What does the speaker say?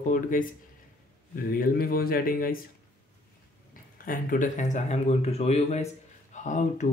About guys Realme phone setting guys, and today friends I am going to show you guys how to